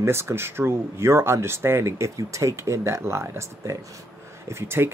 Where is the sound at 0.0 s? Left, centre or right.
Right.